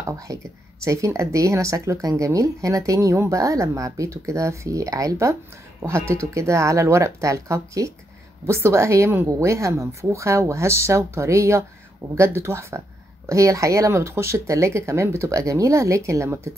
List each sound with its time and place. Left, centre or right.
0.3 s speech: right